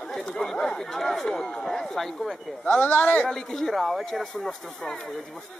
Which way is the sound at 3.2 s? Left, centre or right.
Centre.